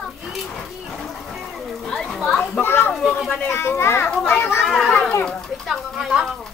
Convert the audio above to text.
Bakla, kumuha ka ba nito? Wait lang, kakain ako.